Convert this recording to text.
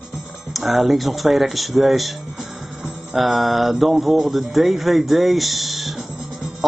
Links nog twee rekken cd's. Dan volgen de dvd's.